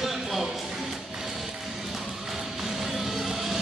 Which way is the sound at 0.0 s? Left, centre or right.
Centre.